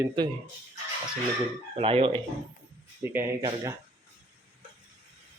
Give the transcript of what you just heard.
Ito eh. Kasi medyo malayo eh. Hindi kaya ikarga.